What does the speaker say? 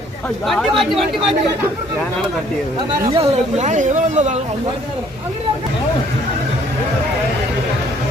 ഞാനാണ് തട്ടിയത്. ഞാൻ ഏതോ.